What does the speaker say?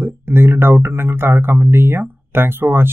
എന്തെങ്കിലും ഡൗട്ട് ഉണ്ടെങ്കിൽ താഴെ കമൻറ്റ് ചെയ്യുക. Thanks for watching.